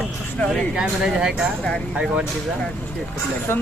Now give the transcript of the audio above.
Camera आहे का हाय क्वालिटीचा?